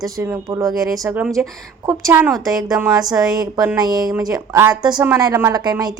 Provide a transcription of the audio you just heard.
Swimming पूल वगैरे सगळं म्हणजे खूप छान होतं एकदम. असं हे पण नाही आहे म्हणजे तसं म्हणायला मला काही माहिती.